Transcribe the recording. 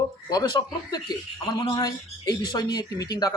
গবেষক প্রত্যেককে আমার মনে হয় এই বিষয় নিয়ে একটি মিটিং ডাকা।